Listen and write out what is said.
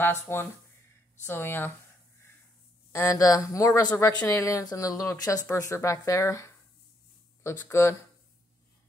Last one. So yeah. And more Resurrection Aliens and the little chest burster back there. Looks good.